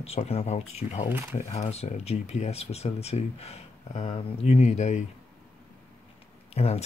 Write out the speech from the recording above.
So I can have altitude hold. It has a GPS facility. You need an